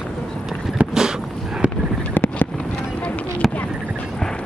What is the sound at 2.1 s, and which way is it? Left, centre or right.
Fireworks, left.